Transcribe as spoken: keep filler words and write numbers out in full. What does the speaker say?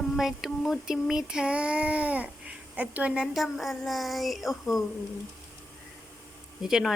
ทำไมตุมุติมิแท้ไอตัวนั้นทำอะไร โอ้โห เดี๋ยวจะนอน